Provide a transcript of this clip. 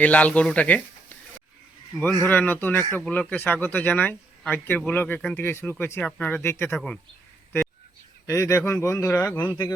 এই লাল গরুটাকে। বন্ধুরা, নতুন একটা ব্লগকে স্বাগত জানাই। আজকের ব্লগ এখান থেকে শুরু করছি, আপনারা দেখতে থাকুন। তো এই দেখুন বন্ধুরা, ঘুম থেকে।